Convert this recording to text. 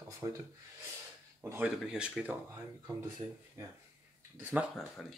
Auf heute. Und heute bin ich ja später auch heimgekommen, deswegen, ja, das macht man einfach nicht.